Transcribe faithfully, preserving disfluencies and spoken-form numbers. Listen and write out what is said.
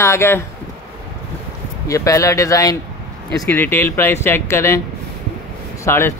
आ गए। ये पहला डिज़ाइन, इसकी retail price check करें, साढ़े।